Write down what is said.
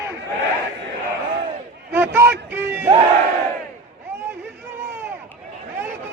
Mata key.